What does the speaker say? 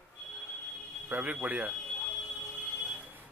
Fabric बढ़िया है।